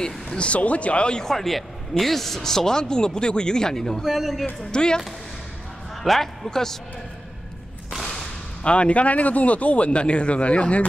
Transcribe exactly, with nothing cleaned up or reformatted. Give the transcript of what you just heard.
手和脚要一块练，你手手上动作不对会影响你的吗？对呀，来，卢卡斯，啊，你刚才那个动作多稳的，那个动作，你看。